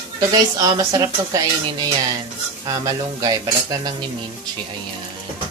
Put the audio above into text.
Ito guys, oh, masarap tong kainin. Ayan. Malunggay. Balatan lang ni Minchi. Ayan.